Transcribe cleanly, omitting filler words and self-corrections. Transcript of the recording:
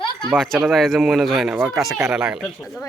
बाच्याला जायचं मनच होईना बघ कसं करायला लागलं.